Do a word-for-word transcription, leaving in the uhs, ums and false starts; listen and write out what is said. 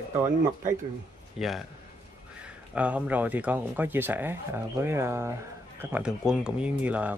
Tôi mập hết rồi. Dạ. À, hôm rồi thì con cũng có chia sẻ à, với à, các mạnh thường quân cũng như là.